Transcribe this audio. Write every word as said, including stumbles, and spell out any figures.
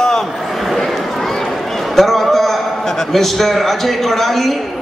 తర్వాత మిస్టర్ అజయ్ కొడాలి.